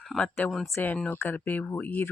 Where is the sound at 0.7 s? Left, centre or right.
Left.